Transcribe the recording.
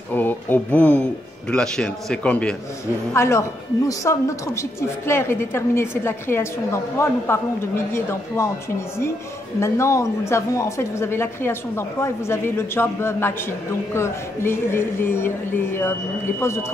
Au bout de la chaîne, c'est combien? Alors, notre objectif clair et déterminé, c'est de la création d'emplois. Nous parlons de milliers d'emplois en Tunisie. Maintenant, nous avons, en fait, vous avez la création d'emplois et vous avez le job matching. Donc, les postes de travail.